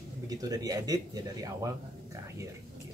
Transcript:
Begitu udah diedit ya dari awal ke akhir.